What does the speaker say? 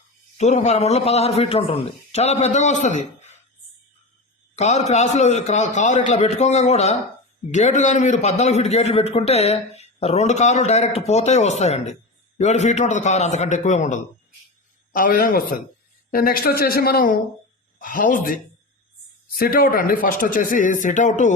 తూర్పు పరమటలో 16 ఫీట్లు ఉంటుంది. చాలా పెద్దగా వస్తుంది. కారు క్రాస్లో కారు ఇట్లా పెట్టుకోగా కూడా గేటు కానీ మీరు 14 ఫీట్ గేట్లు పెట్టుకుంటే రెండు కార్లు డైరెక్ట్ పోతాయి వస్తాయండి. 7 ఫీట్లు ఉంటుంది కారు, అంతకంటే ఎక్కువే ఉండదు. ఆ విధంగా వస్తుంది. నెక్స్ట్ వచ్చేసి మనం హౌస్ది సిట్అవుట్ అండి. ఫస్ట్ వచ్చేసి సిట్అవుట్.